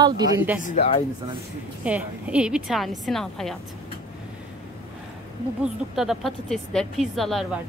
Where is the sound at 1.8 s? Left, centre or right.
Centre.